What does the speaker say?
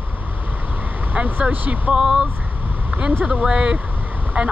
And so she falls into the wave and